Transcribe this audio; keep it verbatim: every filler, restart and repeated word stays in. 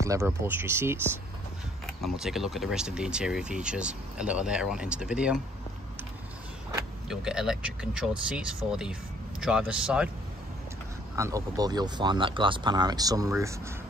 Leather upholstery seats, and we'll take a look at the rest of the interior features a little later on into the video. You'll get electric controlled seats for the driver's side, and up above you'll find that glass panoramic sunroof.